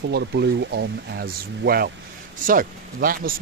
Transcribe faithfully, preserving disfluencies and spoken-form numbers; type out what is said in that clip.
Lot of blue on as well. So that must